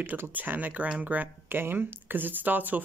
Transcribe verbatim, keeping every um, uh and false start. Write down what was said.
Little Tangram game, because it starts off.